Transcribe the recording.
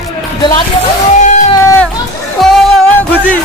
जला दिया भाई, घुसी।